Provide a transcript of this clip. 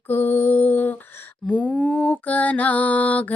ಮೂಕನಾಗ.